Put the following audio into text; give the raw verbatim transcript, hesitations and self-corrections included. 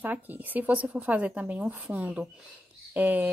Tá aqui. Se você for fazer também um fundo, é...